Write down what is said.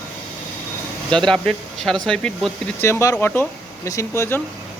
যাদের update 6.5 fit 32 chamber auto machine প্রয়োজন।